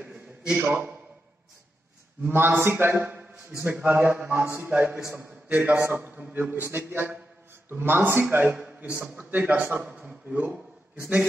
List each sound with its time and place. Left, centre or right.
0.7 s a man's voice: right
2.2 s a man's voice: right
5.0 s a man's voice: right
5.3 s a man's voice: right
8.5 s a sound: centre
9.4 s a man's voice: right